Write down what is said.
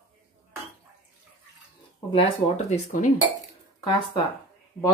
ఒక glass water తీసుకొని కాస్త.